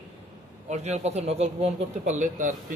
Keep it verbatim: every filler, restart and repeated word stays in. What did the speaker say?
Original পাথর নকল প্রমাণ করতে পারলে তার।